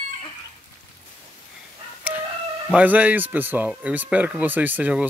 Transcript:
Mas é isso, pessoal. Eu espero que vocês estejam